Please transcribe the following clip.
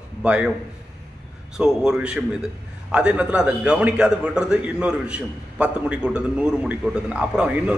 பயம். ஸோ ஒரு விஷயம் இது. அதே நேரத்தில் அதை கவனிக்காத விடுறது இன்னொரு விஷயம். 10 முடி கொட்டுது, 100 முடி கொட்டுதுன்னு. அப்புறம் இன்னொரு